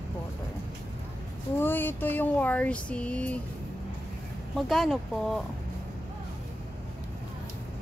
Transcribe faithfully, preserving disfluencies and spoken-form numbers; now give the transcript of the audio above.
Color. Uy, ito yung Warsi. Magkano po?